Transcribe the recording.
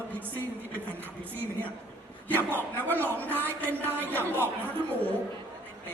พิกซี่นี่เป็นแฟนคลับพิกซี่ไหมเนี่ย อย่าบอกนะว่าร้องได้เต้นได้ อย่าบอกนะคุณหมู